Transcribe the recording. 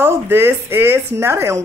This is Netta and